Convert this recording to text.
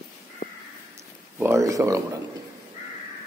வாழ்க வளமுடன்.